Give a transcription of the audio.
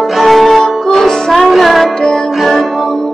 Pelukku sangat denganmu.